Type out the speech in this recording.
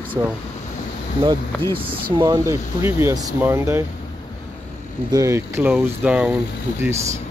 So not this Monday, previous Monday, they closed down this.